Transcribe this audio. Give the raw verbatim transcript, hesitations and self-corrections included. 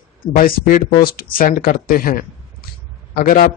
By speed post send करते हैं। अगर आप।